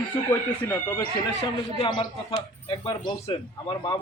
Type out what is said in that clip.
কিছু কইতেছি না, তবে ছেলের সামনে যদি আমার কথা একবার বলছেন, আমার মা।